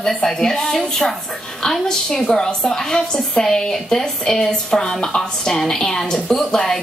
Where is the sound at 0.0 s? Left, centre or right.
Centre.